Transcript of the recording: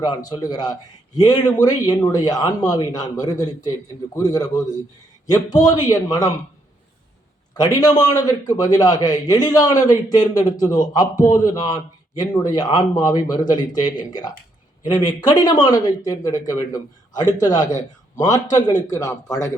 சொல்லுகிறார், 7 முறை என்னுடைய ஆன்மாவை நான் மறுதலித்தேன் என்று கூறுகிற போது, எப்போது என் மனம் கடினமானதற்கு பதிலாக எளிதானதை தேர்ந்தெடுத்ததோ அப்போது நான் என்னுடைய ஆன்மாவை மறுதலித்தேன் என்கிறார். எனவே கடினமானதை தேர்ந்தெடுக்க வேண்டும். அடுத்ததாக மாற்றங்களுக்கு நாம் பழக.